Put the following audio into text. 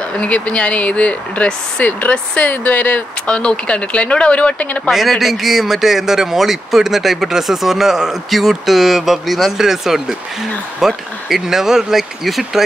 എനിക്കിപ്പോ ഞാൻ ഏത് ഡ്രസ്സ് ഇതുവരെ അവൻ നോക്കി കണ്ടിട്ടില്ല. എന്നോട് ഒരു വട്ടം ഇങ്ങനെ മെയിനായിട്ട് എനിക്ക് മറ്റേ എന്താ പറയുക, മോൾ ഇപ്പൊ ഇടുന്ന ടൈപ്പ് ഡ്രസ്സസ് പറഞ്ഞാൽ ക്യൂട്ട്, ബബ്ലി, നല്ല രസമുണ്ട്. But it never like you should try.